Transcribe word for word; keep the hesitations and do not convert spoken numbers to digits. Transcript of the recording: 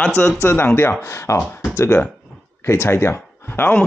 它遮遮挡掉，哦，这个可以拆掉。然后我们。